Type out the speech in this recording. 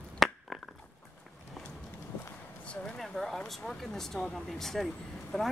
So remember, I was working this dog on being steady, but I